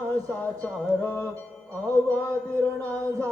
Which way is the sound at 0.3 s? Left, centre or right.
Centre.